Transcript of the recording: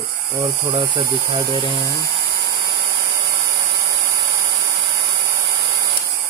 और थोड़ा सा दिखा दे रहे हैं हम।